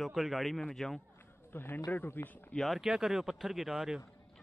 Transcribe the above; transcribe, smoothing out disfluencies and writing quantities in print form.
Local गाड़ी में मैं जाऊँ तो 100 रुपीज़। यार क्या कर रहे हो, पत्थर गिरा रहे हो।